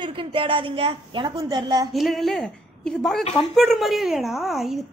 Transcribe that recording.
இருக்குன்னு தேடாதீங்க, எனக்கும் தெரில. இல்லை இல்லை, இது பார்க்க கம்ப்யூட்டர் மாதிரியே இல்லையாடா இது.